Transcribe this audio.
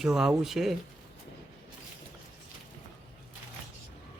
જો આવું છે.